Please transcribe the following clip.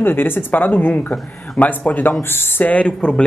Não deveria ser disparado nunca, mas pode dar um sério problema.